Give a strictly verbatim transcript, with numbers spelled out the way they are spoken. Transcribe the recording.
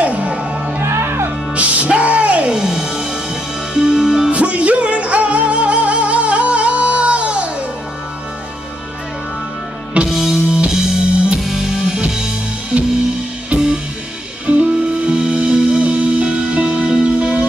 Shine for you and I.